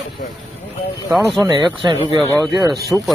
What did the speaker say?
361 રૂપિયા ભાવ થયો. સુપર.